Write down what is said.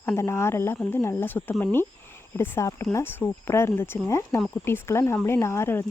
அந்த நாரெல்லாம் வந்து நல்லா சுத்தம் பண்ணி எடுத்து சாப்பிட்டோம்னா சூப்பராக இருந்துச்சுங்க. நம்ம குட்டீஸ்க்கெல்லாம் நம்மளே நாரை வந்து.